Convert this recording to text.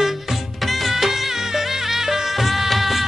(no speech)